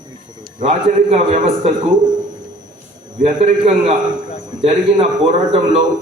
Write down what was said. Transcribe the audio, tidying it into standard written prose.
రాచరిక వ్యవస్థకు వ్యతిరేకంగా జరిగిన పోరాటంలో.